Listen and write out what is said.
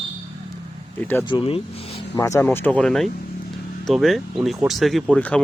এটা জমি মাচা নষ্ট করে নাই, তবে উনি করছে কি পরীক্ষা।